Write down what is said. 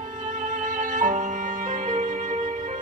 (no speech)